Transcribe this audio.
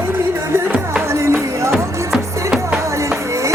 Eminönü laleli, al getirsin laleli.